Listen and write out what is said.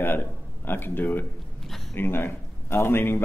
Got it. I can do it. You know, I don't need anybody.